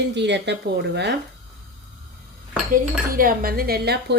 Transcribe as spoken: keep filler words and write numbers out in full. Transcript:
பெருஞ்சீரகத்தை போடுவேன். பெருஞ்சீரகம் வந்து நல்லா.